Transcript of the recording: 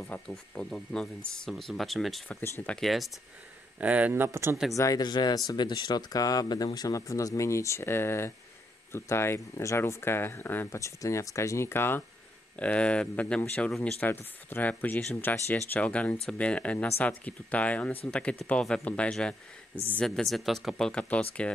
Watów podobno, więc zobaczymy, czy faktycznie tak jest. Na początek zajrzę sobie do środka, będę musiał na pewno zmienić tutaj żarówkę podświetlenia wskaźnika. Będę musiał również, ale to w trochę późniejszym czasie, jeszcze ogarnąć sobie nasadki tutaj. One są takie typowe bodajże z ZDZ-owsko-polkatowskie.